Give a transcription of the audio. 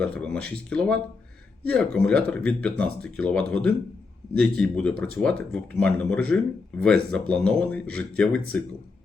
На 6 кВт є акумулятор від 15 кВт годин, який буде працювати в оптимальному режимі весь запланований життєвий цикл.